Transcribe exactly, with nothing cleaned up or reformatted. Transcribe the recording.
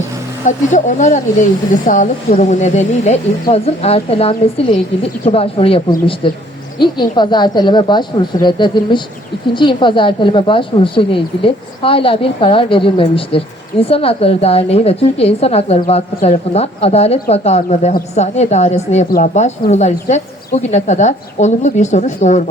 Hatice Onaran ile ilgili sağlık durumu nedeniyle infazın ertelenmesiyle ilgili iki başvuru yapılmıştır. İlk infaz erteleme başvurusu reddedilmiş, ikinci infaz erteleme başvurusu ile ilgili hala bir karar verilmemiştir. İnsan Hakları Derneği ve Türkiye İnsan Hakları Vakfı tarafından Adalet Bakanlığı ve Hapishane İdaresi'ne yapılan başvurular ise bugüne kadar olumlu bir sonuç doğurmamıştır.